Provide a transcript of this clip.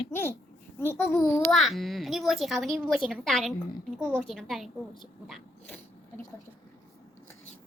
นี่นี่ก็วัว อืม อันนี้วัวสีขาวอันนี้วัวสีน้ำตาลอันนี้ก็วัวสีน้ำตาลอันนี้ก็วัวสีน้ำตาลอันนี้ก็สี